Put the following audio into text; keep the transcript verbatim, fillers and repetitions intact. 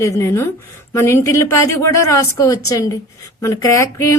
నేను మన ఇంటిల్లిపాది కూడా రాసుకోవచ్చండి. మన క్రాక్ క్రీమ్.